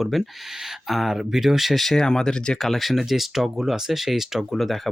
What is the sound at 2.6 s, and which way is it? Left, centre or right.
Speech, centre.